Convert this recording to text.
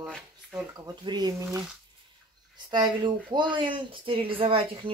Столько вот времени. Ставили уколы им, стерилизовать их не